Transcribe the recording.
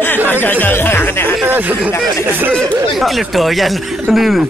Iki lho doyan. Ini.